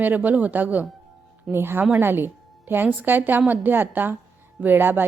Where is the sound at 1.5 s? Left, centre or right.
Right.